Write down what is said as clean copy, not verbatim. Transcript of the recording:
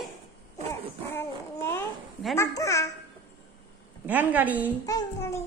Van, van গাড়ি।